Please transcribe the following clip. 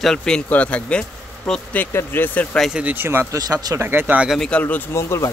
Print করা থাকবে। প্রত্যেকটা ড্রেসের প্রাইসে দিচ্ছি মাত্র 700 টাকায়। তো আগামীকাল রোজ মঙ্গলবার।